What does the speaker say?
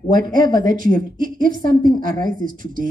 Whatever that you have, if something arises today,